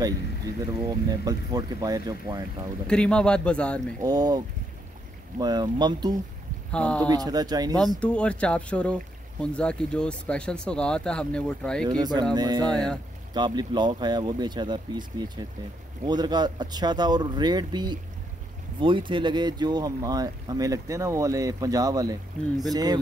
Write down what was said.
जिधर वो हमने बल्कि फोर्ट के बाहर जो पॉइंट था उधर करीमाबाद बाज़ार में। और ममतू, हाँ, ममतू भी अच्छा था चाइनीज। ममतू और चाप शोरो हुंजा की जो स्पेशल सौगात है हमने वो ट्राई की, बड़ा मज़ा आया। काबली पुलाव खाया, वो भी अच्छा था, पीस भी अच्छे थे, वो उधर का अच्छा था। और रेट भी वही थे लगे जो हमें लगते हैं ना वो वाले पंजाब वाले, सेम।